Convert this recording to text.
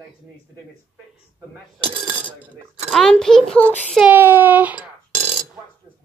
And people say.